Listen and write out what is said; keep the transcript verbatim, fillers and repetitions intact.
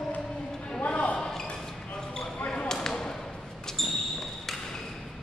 One all.